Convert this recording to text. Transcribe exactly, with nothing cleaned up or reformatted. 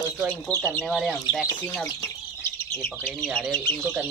दोस्तों इनको करने वाले हम वैक्सीन, अब ये पकड़े नहीं जा रहे, इनको करने।